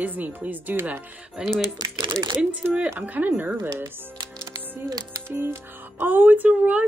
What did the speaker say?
Disney, please do that. But anyways, let's get right into it. I'm kind of nervous. Let's see, let's see. Oh, it's a